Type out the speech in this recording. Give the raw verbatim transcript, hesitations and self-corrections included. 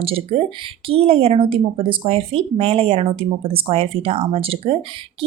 அமைஞ்சிருக்கு. கீழே இரநூத்தி முப்பது ஸ்கொயர் ஃபீட், மேலே இரநூத்தி முப்பது ஸ்கொயர் ஃபீட்டாக அமைஞ்சிருக்கு.